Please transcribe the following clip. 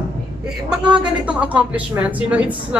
Eh, mga ganitong accomplishments, it's